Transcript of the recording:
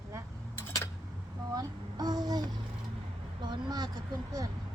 ละ ร้อนเอ้ย ร้อนมากค่ะเพื่อนๆ